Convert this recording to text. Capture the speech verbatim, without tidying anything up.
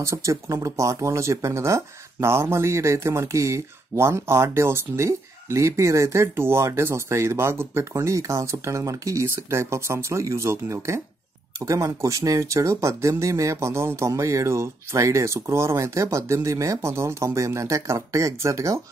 Concept చెప్పుకున్నప్పుడు part వన్లో చెప్పాను కదా, నార్మల్ ఇయర్ అయితే మనకి one odd day వస్తుంది, లీప్ ఇయర్ అయితే two odd days వస్తాయి. ఇది బాగా గుర్తుపెట్టుకోండి. ఈ కాన్సెప్ట్ అనేది మనకి ఈ టైప్ ఆఫ్ సమ్స్లో యూజ్ అవుతుంది. ఓకే ఓకే మన క్వశ్చన్ ఏమి ఇచ్చాడు? పద్దెనిమిది మే పంతొమ్మిది వందల తొంభై ఏడు ఫ్రైడే, శుక్రవారం అయితే పద్దెనిమిది మే పంతొమ్మిది వందల తొంభై ఎనిమిది అంటే కరెక్ట్గా ఎగ్జాక్ట్గా.